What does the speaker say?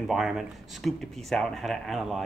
Environment, scooped a piece out and had to analyze.